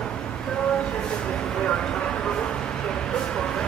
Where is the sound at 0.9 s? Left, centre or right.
Centre.